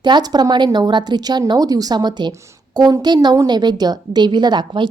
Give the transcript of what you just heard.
त्याचप्रमाणे नवरात्रीच्या 9 दिवसामध्ये कोणते 9 नैवेद्य देवीला दाखवायचे.